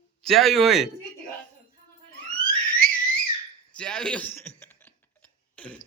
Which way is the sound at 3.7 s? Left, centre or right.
Centre.